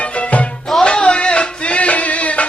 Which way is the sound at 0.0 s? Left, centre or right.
Left.